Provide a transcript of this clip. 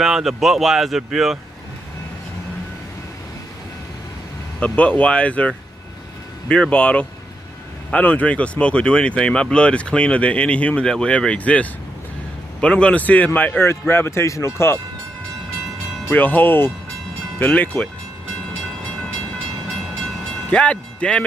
Found a Budweiser beer bottle. I don't drink or smoke or do anything. My blood is cleaner than any human that will ever exist. But I'm gonna see if my Earth gravitational cup will hold the liquid. God damn it.